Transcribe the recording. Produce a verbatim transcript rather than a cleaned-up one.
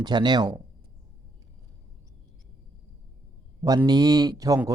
Channel วันนี้ช่อง